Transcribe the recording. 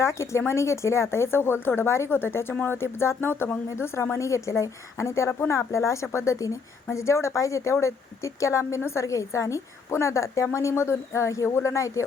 राखीतले मणी घेतलेले. आता याचं होल थोडं बारीक होतं, त्याच्यामुळं ते जात नव्हतं. मग मी दुसरा मणी घेतलेला आहे आणि त्याला पुन्हा आपल्याला अशा पद्धतीने म्हणजे जेवढं पाहिजे तेवढे तितक्या लांबीनुसार घ्यायचं आणि पुन्हा त्या मणीमधून हे उलन आहे ते.